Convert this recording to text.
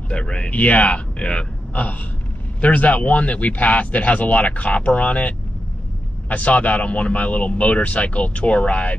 That range. Yeah. Yeah. Ugh. There's that one that we passed that has a lot of copper on it. I saw that on one of my little motorcycle tour rides.